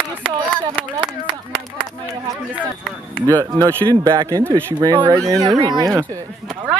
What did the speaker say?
You saw at 7-Eleven, something like that might have happened to some. Yeah, no, she didn't back into it. She ran right into it. Yeah. Right into it. All right.